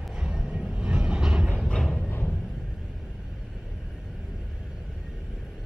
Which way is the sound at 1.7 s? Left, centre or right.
Centre.